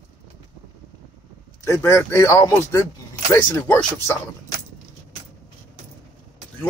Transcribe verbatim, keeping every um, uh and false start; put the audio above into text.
They they almost, they basically worship Solomon. You